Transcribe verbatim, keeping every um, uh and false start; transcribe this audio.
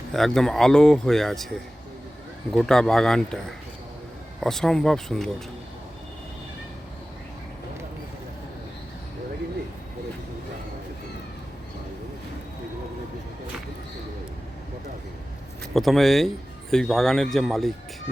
একদম আলো হয়ে আছে গোটা বাগানটা, অসম্ভব সুন্দর। প্রথমে এই বাগানের যে মালিক।